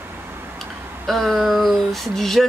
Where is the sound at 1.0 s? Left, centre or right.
Centre.